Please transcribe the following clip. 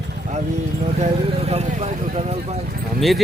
అవి 105, 130, 140. మీరు.